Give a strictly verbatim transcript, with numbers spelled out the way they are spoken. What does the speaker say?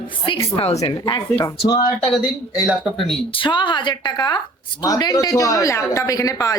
Six thousand একদম। ছ হাজার টাকা দিন, এই ল্যাপটপটা নিয়ে। ছ হাজার টাকা স্টুডেন্টের জন্য ছ হাজার টাকা। ল্যাপটপ এখানে পাওয়া।